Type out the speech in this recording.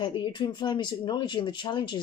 That your twin flame is acknowledging the challenges.